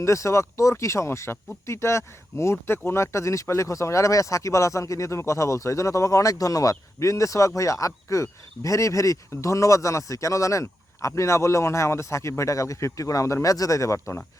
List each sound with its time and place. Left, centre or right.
0.0 s speech: left